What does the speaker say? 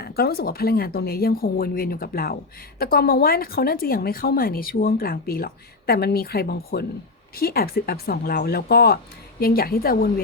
ก็รู้สึกว่าพลังงานตรงนี้ยังคงวนเวียนอยู่กับเรา แต่กวางมองว่าเขาน่าจะยังไม่เข้ามาในช่วงกลางปีหรอก แต่มันมีใครบางคนที่แอบสืบแอบส่องเรา แล้วก็ยังอยากที่จะวนเวียน